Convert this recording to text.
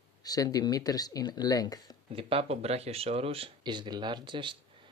centimeters in length. The Papobrachiosaurus is the largest